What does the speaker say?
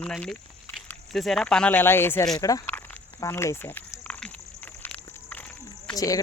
ఉండండి. చూసారా పనలు ఎలా వేసారు? ఇక్కడ పనలు వేసారు. చీకటి.